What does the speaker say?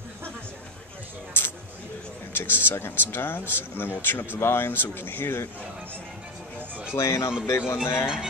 It takes a second sometimes, and then we'll turn up the volume so we can hear it playing on the big one there.